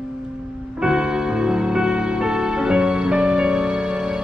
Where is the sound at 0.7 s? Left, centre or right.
Right.